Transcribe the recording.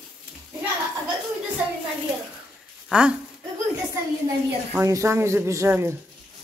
Ребята, а как вы их доставили наверх? А? Как вы их доставили наверх? Они сами забежали.